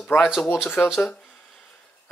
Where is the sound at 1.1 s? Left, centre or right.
Centre.